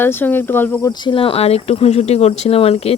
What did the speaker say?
তাদের সঙ্গে একটু গল্প করছিলাম আর একটু খুনসুটি করছিলাম আর কি।